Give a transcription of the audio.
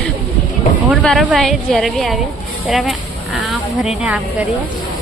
હું ને મારો ભાઈ જ્યારે બી આવીએ ત્યારે અમે આમ ભરીને આમ કરીએ.